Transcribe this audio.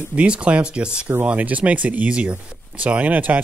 These clamps just screw on. It just makes it easier. So I'm going to attach